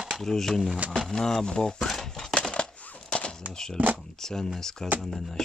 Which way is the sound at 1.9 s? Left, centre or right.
Centre.